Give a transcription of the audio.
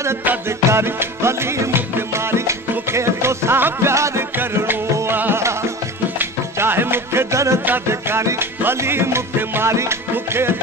تدڪاري ڀلي مون کي ماري، مون کي توسان پيار ڪرڻو آ. چاهي مون کي در تدڪاري ڀلي مون کي ماري، مون کي.